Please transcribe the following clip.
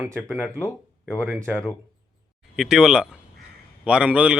చెప్పినట్లు వివరించారు. ఇటీవల వారం రోజులుగా.